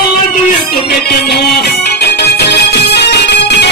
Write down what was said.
ఎక్కు పెట్టెను.